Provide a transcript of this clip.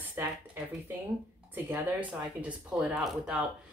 Stacked everything together so I can just pull it out without